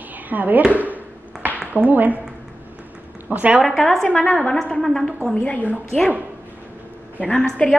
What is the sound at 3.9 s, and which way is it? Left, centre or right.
Speech, centre.